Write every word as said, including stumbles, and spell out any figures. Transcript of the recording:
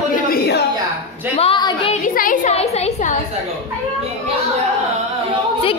Ma, again, isa, isa, isa, isa. Isa, go. Sige.